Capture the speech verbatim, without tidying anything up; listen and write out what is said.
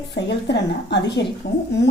செயல்திறனை அதிகரிக்கும்.